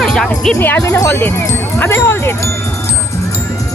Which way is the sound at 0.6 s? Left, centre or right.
Left.